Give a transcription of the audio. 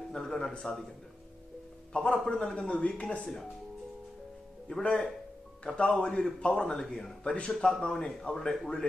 നൽകാനായിട്ട് സാധിക്കുന്നത്. പവർ എപ്പോഴും നൽകുന്നത് വീക്ക്നെസ്സിലാണ്. ഇവിടെ കർത്താവ് വലിയൊരു പവർ നൽകുകയാണ്. പരിശുദ്ധാത്മാവിനെ അവരുടെ ഉള്ളിലേക്ക്.